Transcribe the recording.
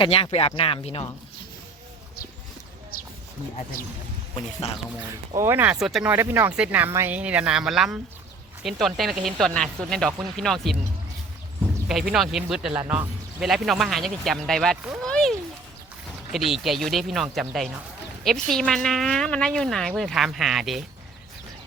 กันย่างไปอาบน้ำพี่น้อง นี่อาจจะ วันนี้สางโมดิ โอ้ยหน่าสดจังหน่อยเด้อพี่น้องเซตหน้าใหม่นี่แหละหน้ามาล้ำเห็นตอนแต่งแล้วก็เห็นตอนหน้าสุดในดอกคุณพี่น้องสินก็ให้พี่น้องเห็นเบิดนั่นล่ะเนาะเวลาพี่น้องมาหายังสิจำได้ว่าโอ้ยก็ดีใจอยู่เด้พี่น้องจำได้เนาะ FC มานะมานะอยู่ไหนเพิ่นถามหาเด้